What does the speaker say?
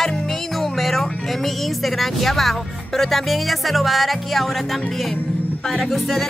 Mi número en mi Instagram aquí abajo, pero también ella se lo va a dar aquí ahora también, para que ustedes